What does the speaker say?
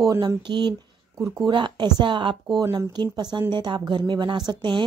नमकीन कुरकुरा ऐसा आपको नमकीन पसंद है तो आप घर में बना सकते हैं।